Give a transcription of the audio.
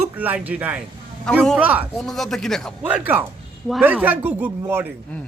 99. আমরা You plus. অন্য জাতে কিনে খাবো। Welcome. Wow. Very thank you. Good morning.